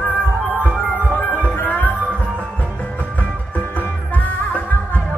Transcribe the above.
ขอบคุณครับ สาวต้องไว้